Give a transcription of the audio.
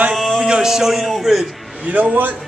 We going to show you the fridge. You know what?